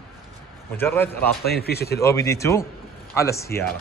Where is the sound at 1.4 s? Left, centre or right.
Left.